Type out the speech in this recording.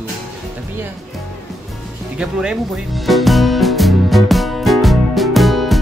Tapi ya 30.000 boy.